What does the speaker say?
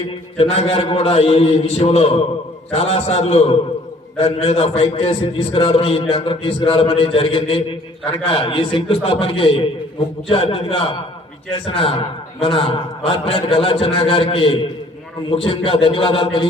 చిన్నా గారు కూడా ఈ విషయంలో చాలా సార్లు దాని మీద ఫైట్ చేసి తీసుకురావడం, ఈ టెండర్ తీసుకురావడం అనేది జరిగింది. కనుక ఈ శంకుస్థాపనకి ముఖ్య అతిథిగా విచ్చేసిన మన కార్పొరేట్ గల్లా చిన్న గారికి మనం ముఖ్యంగా ధన్యవాదాలు.